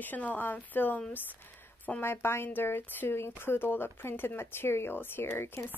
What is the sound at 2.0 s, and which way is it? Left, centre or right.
Speech, left.